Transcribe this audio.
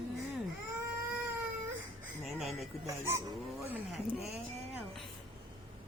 ไหนไหนไหนคุณยายโอ้ยมันหายแล้ว